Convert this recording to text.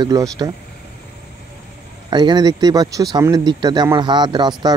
গ্লসটা। আর এখানে দেখতেই পাচ্ছ সামনের দিকটাতে আমার হাত, রাস্তা,